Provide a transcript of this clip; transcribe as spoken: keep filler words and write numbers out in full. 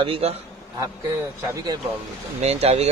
चाबी का आपके चाबी का ही प्रॉब्लम है। मेन चाबी का।